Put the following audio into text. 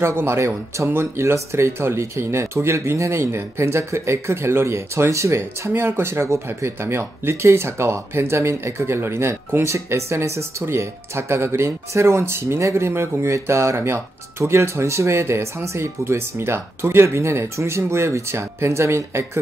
라고 말해온 전문 일러스트레이터 리케이는 독일 뮌헨에 있는 벤자크 에크 갤러리의 전시회에 참여할 것이라고 발표했다며 리케이 작가와 벤자민 에크 갤러리는 공식 SNS 스토리에 작가가 그린 새로운 지민의 그림을 공유했다라며 독일 전시회에 대해 상세히 보도했습니다. 독일 뮌헨의 중심부에 위치한 벤자민 에크